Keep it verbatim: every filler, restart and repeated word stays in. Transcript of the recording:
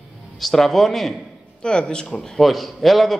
Στραβώνει. Ε, δύσκολο. Όχι. Έλα εδώ.